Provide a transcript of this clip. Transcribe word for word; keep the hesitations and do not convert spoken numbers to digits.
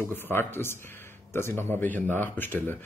So gefragt ist, dass ich nochmal welche nachbestelle.